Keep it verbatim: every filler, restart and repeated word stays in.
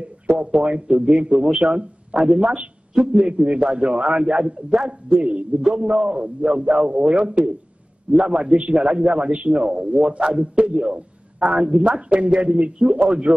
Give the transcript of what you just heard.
Four points to gain promotion. And the match took place in Ibadan. And at that day, the governor of, of Oyo State, Lam Adesina, Alhaji Lam Adesina, was at the stadium. And the match ended in a two-all draw.